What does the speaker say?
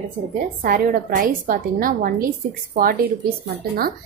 கிடச்சிருக்கு. சாரியோட ப்ரைஸ் பார்த்தீங்கன்னா ஒன்லி 640 ருபீஸ் மட்டும்தான்.